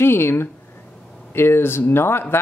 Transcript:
Machine is not